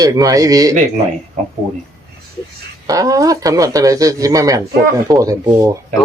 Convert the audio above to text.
ขหน่อยอีหลี เลขหน่อยของปูนี่ ป๊าดคำนวณแต่ใดสิมาแม่นโพดแม่นโพดแท้ปู